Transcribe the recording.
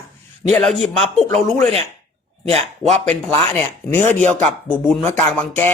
เนี่ยเราหยิบมาปุ๊บเรารู้เลยเนี่ยว่าเป็นพระเนี่ย เนื้อเดียวกับปู่บุญวัดกลางบางแก้